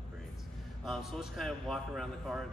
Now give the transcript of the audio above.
Upgrades. So let's kind of walk around the car and